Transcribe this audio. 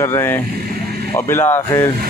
कर रहे हैं और बिला आखिर।